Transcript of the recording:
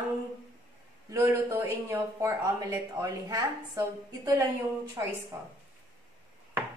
Lulutuin nyo for omelette only, ha? So, ito lang yung choice ko.